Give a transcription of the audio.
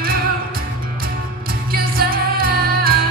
'Cause I